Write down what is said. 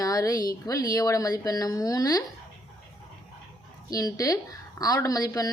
6 equal ஏவோட மதிப்பு என்ன? 3 இன்ட்டு ஆரோட மதிப்பு என்ன?